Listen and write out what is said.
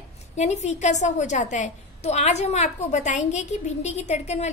यानी फीका सा हो जाता है। तो आज हम आपको बताएंगे कि भिंडी की तड़कन वाली।